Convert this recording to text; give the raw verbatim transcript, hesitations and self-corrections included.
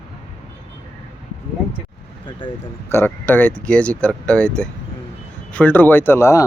ಕರೆಕ್ಟಾಗೈತಲ್ಲ? ಕರೆಕ್ಟಾಗೈತೆ, ಗೇಜಿ ಕರೆಕ್ಟಾಗೈತೆ. ಫಿಲ್ಟ್ರಿಗೆ ಹೋಯ್ತಲ್ಲ.